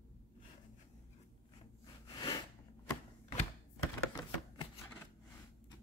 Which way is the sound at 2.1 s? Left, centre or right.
Centre.